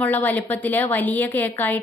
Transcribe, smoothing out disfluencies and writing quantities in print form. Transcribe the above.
ഉള്ള വലുപ്പത്തിൽ വലിയ കേക്കായിട്ട്.